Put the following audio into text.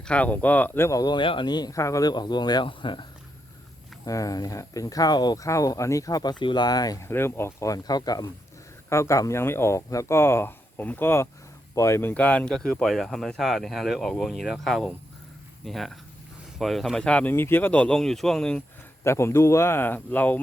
ข้าวผมก็เริ่มออกรวงแล้ว อันนี้ข้าวก็เริ่มออกรวงแล้วฮะ นี่ฮะเป็นข้าวอันนี้ข้าวปลาซิวลาย เริ่มออกก่อนข้าวก่ำ ข้าวก่ำยังไม่ออก แล้วก็ผมก็ปล่อยเหมือนกันก็คือปล่อยจากธรรมชาตินี่ฮะเริ่มออกรวงอย่างนี้แล้วข้าวผม นี่ฮะ ปล่อยธรรมชาติมันมีเพี้ยกระโดดลงอยู่ช่วงนึงแต่ผมดูว่าเรา